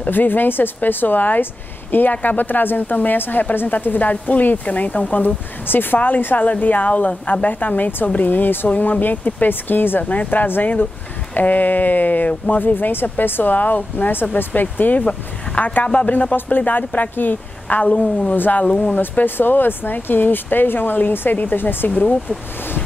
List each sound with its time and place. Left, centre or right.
0.0 s speech: left
18.6 s speech: left
18.9 s speech: left